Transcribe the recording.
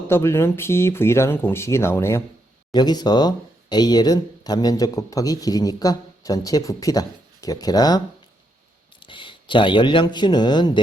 W는 PV라는 공식이 나오네요. 여기서 AL은 단면적 곱하기 길이니까 전체 부피다. 기억해라. 자, 열량 Q는